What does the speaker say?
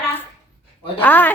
আয়।